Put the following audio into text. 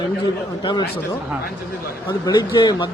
mg tablets ಅದು. ಅದು ಬೆಳಿಗ್ಗೆ.